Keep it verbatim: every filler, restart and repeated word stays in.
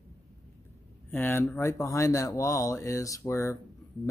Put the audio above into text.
And right behind that wall is where